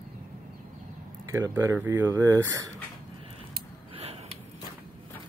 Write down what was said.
Get a better view of this.